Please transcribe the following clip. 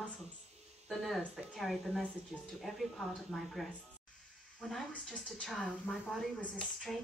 Muscles, the nerves that carried the messages to every part of my breasts. When I was just a child, my body was as straight.